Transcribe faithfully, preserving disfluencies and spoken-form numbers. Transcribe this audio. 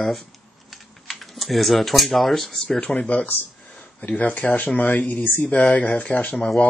Is uh, twenty dollars, spare twenty bucks. I do have cash in my E D C bag. I have cash in my wallet.